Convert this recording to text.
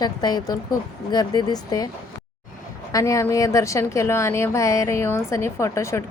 शकता, इथून खूप गर्दी दिसते. आणि आम्ही दर्शन केलो आणि बाहेर येऊन सनी फोटोशूट.